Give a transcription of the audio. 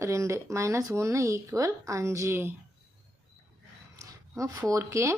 2 minus 1 equal 5. 4k.